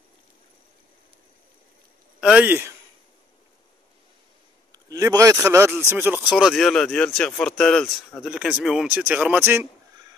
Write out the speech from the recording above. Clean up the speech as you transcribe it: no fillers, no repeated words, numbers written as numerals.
اي اللي بغى يدخل هاد سميتو القصوره ديال تيغفر التالت، هادو اللي كنسميوهم تيغرماتين.